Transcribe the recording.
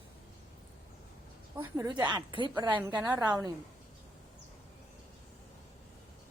โอ๊ยไม่รู้จะอัดคลิปอะไรเหมือนกันนะเราเนี่ย